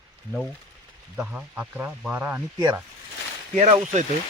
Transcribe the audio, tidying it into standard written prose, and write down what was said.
9, 10, 11, 12 आणि 13. 13 ऊस येते.